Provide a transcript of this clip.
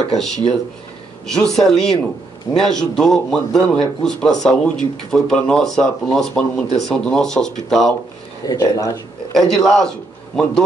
Caxias. Juscelino me ajudou mandando recursos para a saúde, que foi para a manutenção do nosso hospital. Edilásio mandou.